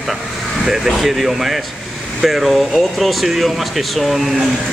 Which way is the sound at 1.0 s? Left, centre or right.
Centre.